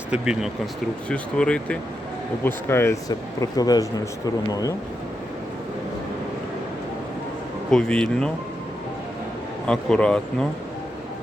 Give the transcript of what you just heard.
Стабільну конструкцію створити. Опускається протилежною стороною. Повільно, акуратно.